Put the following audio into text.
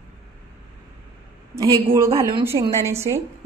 हे गूळ घालून शेंगदाण्याचे.